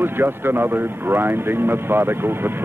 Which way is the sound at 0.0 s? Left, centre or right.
Right.